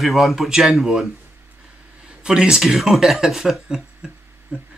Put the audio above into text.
Everyone, but Jen won. Funniest giveaway ever.